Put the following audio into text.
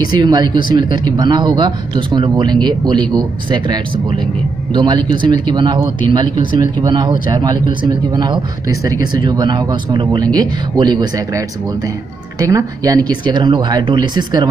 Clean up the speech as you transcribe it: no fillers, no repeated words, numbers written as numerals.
किसी भी मॉलिक्यूल से मिलकर के बना होगा तो उसको हम लोग बोलेंगे ओलिगोसैकेराइड्स बोलेंगे। दो मॉलिक्यूल से मिलकर बना हो, तीन मॉलिक्यूल से मिलकर बना हो, चार मॉलिक्यूल से मिलकर बना हो, तो इस तरीके से जो बना होगा उसको हम लोग बोलेंगे ओलिगोसैकेराइड्स बोलते हैं, ठीक ना। यानी कि इसकी अगर हम लोग हाइड्रोलिसिस।